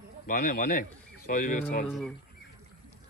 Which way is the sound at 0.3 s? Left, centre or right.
Left.